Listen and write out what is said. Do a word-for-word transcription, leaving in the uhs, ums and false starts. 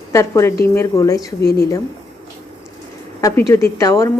তারপরে ডিমের গোলায় ছুবিয়ে নিলাম। আপনি যদি তাওয়ার।